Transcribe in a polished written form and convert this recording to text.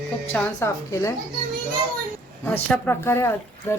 खूप छान साफ केलंय. अशा प्रकारे.